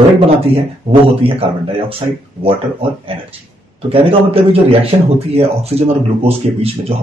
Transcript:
Product बनाती है वो होती है carbon dioxide, water और एनर्जी। तो कहने का मतलब है जो रिएक्शन होती है ऑक्सीजन और ग्लूकोज के बीच में, जो।